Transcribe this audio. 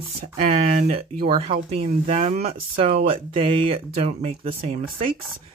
And you're helping them so they don't make the same mistakes.